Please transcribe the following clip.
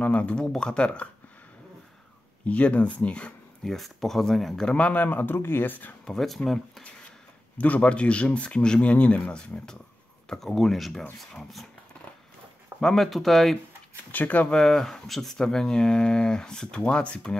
Na dwóch bohaterach. Jeden z nich jest pochodzenia Germanem, a drugi jest, powiedzmy, dużo bardziej rzymskim Rzymianinem, nazwijmy to tak ogólnie rzecz biorąc. Mamy tutaj ciekawe przedstawienie sytuacji, ponieważ